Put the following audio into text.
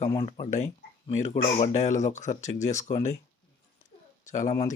Amount పడ్డాయి. మీరు కూడా పడ్డాయో లేదో ఒకసారి చెక్ చేసుకోండి. చాలామంది.